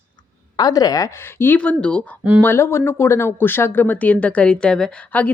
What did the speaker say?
ಆದರೆ ಈ ಒಂದು ಮಲವನ್ನು ಕೂಡ ನಾವು ಕುಶಾಗ್ರಮತಿ ಅಂತ ಕರಿತೇವೆ. ಹಾಗೆ.